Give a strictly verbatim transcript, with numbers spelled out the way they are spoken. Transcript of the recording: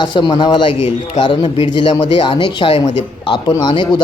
असं म्हणावं लागेल, कारण बीड जिल्ह्यामध्ये अनेक शाळेमध्ये आपण अनेक उदा.